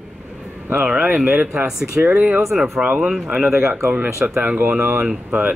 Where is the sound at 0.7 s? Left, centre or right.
Right.